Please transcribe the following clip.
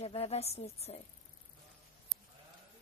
Ve vesnici.